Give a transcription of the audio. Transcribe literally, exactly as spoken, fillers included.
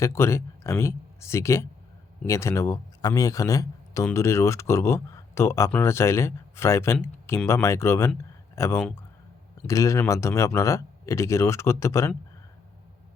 এক করে আমি শিকে গেঁথে নেব। আমি এখানে তন্দুরি রোস্ট করব, তো আপনারা চাইলে ফ্রাই প্যান কিংবা মাইক্রোওভেন এবং গ্রিলের মাধ্যমে আপনারা এটিকে রোস্ট করতে পারেন।